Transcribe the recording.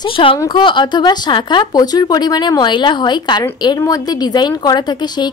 শঙ্খ অথবা শাঁখা প্রচুর পরিমাণে ময়লা হয়, কারণ এর মধ্যে ডিজাইন করা থাকে, সেই